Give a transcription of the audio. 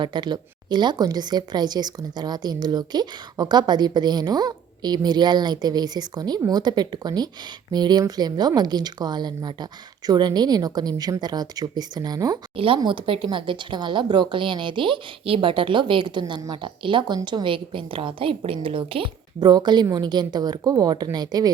బటర్లో. ఇలా కొంచెంసేపు ఫ్రై చేసుకున్న తర్వాత ఇందులోకి ఒక 10-15 ఈ మిరియాలను అయితే వేసేసుకొని మూత పెట్టుకొని మీడియం ఫ్లేమ్లో మగ్గించుకోవాలన్నమాట. చూడండి, నేను ఒక నిమిషం తర్వాత చూపిస్తున్నాను. ఇలా మూత పెట్టి మగ్గించడం వల్ల బ్రోకలీ అనేది ఈ బటర్లో వేగుతుందన్నమాట. ఇలా కొంచెం వేగిపోయిన తర్వాత ఇప్పుడు ఇందులోకి బ్రోకలీ మునిగేంత వరకు వాటర్ని అయితే.